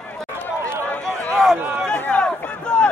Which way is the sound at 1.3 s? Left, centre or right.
Centre.